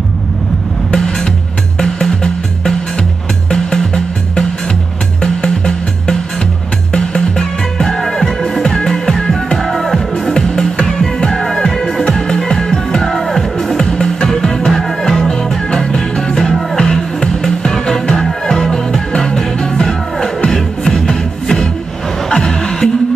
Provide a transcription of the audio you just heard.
(no speech)